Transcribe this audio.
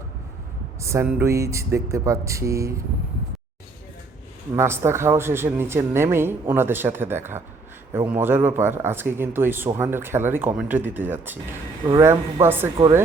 Sandwich দেখতে পাচ্ছি। নাস্তা খাওয়া শেষে নিচে নেমেই ওনাদের সাথে দেখা। এবং মজার ব্যাপার, আজকে কিন্তু এই সোহানের খেলারই কমেন্ট্রি দিতে যাচ্ছি। র্যাম্প বাসে করে।